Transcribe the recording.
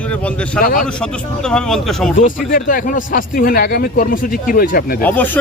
বন্ধের সারা মানুষ স্বতঃস্ফূর্তভাবে বন্ধকে সমর্থন। দোষীদের তো এখনো শাস্তি হয়নি, আগামী কর্মসূচি কি রয়েছে আপনাদের? অবশ্যই।